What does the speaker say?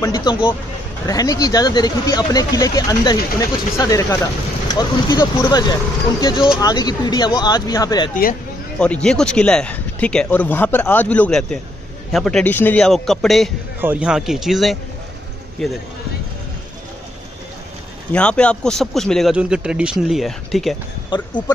पंडितों को रहने की इजाज़त दे रखी थी अपने किले के अंदर ही, उन्हें कुछ हिस्सा दे रखा था। और उनकी जो पूर्वज है, उनके जो आगे की पीढ़ी है वो आज भी यहाँ पे रहती है। और ये कुछ किला है, ठीक है, और वहाँ पर आज भी लोग रहते हैं। यहाँ पर ट्रेडिशनली आपको कपड़े और यहाँ की चीज़ें, ये देखो यहाँ पे आपको सब कुछ मिलेगा जो उनके ट्रेडिशनली है, ठीक है। और ऊपर।